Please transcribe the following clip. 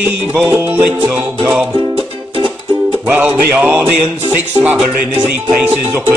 Evil little gob. Well, the audience sits slavering as he paces up.